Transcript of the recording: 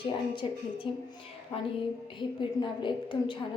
आणि चटणीची. आणि हे पीठ ना आपलं एकदम छान.